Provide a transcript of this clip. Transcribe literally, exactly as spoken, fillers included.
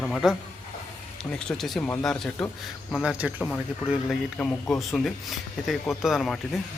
అనమాట. నెక్స్ట్ వచ్చేసి మందార చెట్టు. మందార చెట్లు మనకి ఇప్పుడు లైట్గా మొగ్గు వస్తుంది. అయితే కొత్తది అనమాట ఇది.